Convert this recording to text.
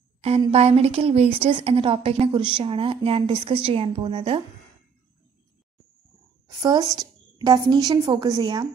And biomedical wastes എന്ന ടോപ്പിക്കിനെ കുറിച്ചാണ് ഞാൻ ഡിസ്കസ് ചെയ്യാൻ പോകുന്നത്. First definition focus ചെയ്യാം.